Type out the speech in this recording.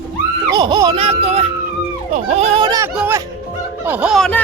โอ้โห น่ากลัวเว้ย โอ้โห น่ากลัวเว้ย โอ้โห น่า